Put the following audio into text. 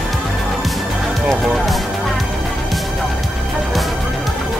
Ого.